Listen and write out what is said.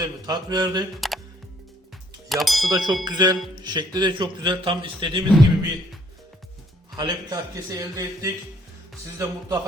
Bir tat verdi. Yapısı da çok güzel, şekli de çok güzel. Tam istediğimiz gibi bir Halep kahkesi elde ettik. Siz de mutlaka